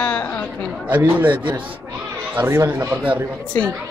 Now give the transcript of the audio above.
Ok. Ahí mismo le detienes. Arriba, en la parte de arriba. Sí.